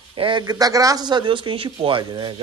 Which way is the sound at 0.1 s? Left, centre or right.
Centre.